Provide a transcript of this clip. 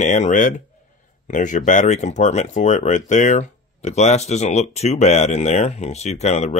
and red. And there's your battery compartment for it right there. The glass doesn't look too bad in there. You can see kind of the